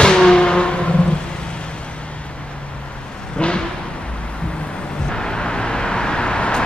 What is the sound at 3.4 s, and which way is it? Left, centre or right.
Vehicle, left.